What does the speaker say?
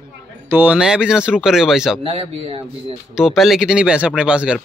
तो नया बिजनेस शुरू कर रहे हो भाई साहब? नया बिजनेस। तो पहले कितनी भैंस अपने पास घर?